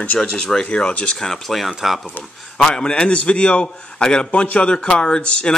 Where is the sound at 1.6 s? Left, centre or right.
Centre.